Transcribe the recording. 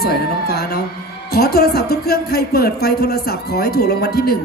สวยนะน้องฟ้าเนาะขอโทรศัพท์ทุกเครื่องใครเปิดไฟโทรศัพท์ขอให้ถูกรางวัลที่หนึ่ง